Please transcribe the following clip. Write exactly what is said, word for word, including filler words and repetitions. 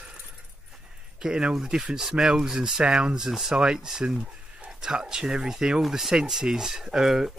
Getting all the different smells and sounds and sights and touch and everything, all the senses are.